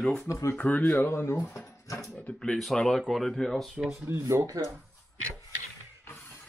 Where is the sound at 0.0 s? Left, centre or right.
Centre.